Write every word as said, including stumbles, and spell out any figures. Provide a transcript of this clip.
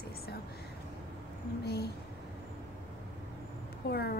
So let me pour.